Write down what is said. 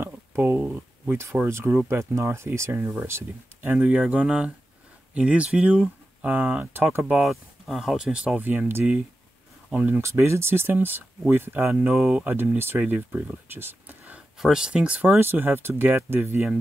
Paul Whitford's group at Northeastern University. And we are gonna, in this video, talk about how to install VMD on Linux-based systems with no administrative privileges. First things first, we have to get the VMD.